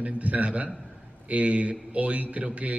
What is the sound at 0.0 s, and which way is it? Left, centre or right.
A man's voice, right.